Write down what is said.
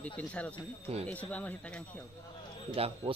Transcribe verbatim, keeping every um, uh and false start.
Bipin sir ଅଛନ୍ତି। ଏଇସବୁ ଆମର ହିତାକାଂକ୍ଷୀ। ଆଉ ଯା।